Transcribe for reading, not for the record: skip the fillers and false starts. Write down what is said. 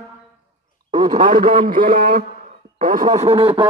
ও ঝাড়গ্রাম জেলা প্রশাসনের।